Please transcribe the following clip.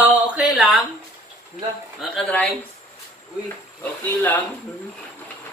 Okay lang. Mga ka-drives. Uy. Okay lang.